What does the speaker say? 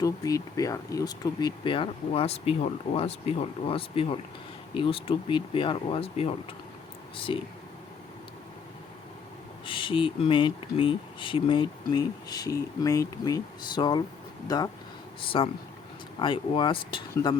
To bid bear, used to bid bear, was behold, was behold, was behold, used to bid bear, was behold. C. She made me, she made me, she made me solve the sum. I watched the.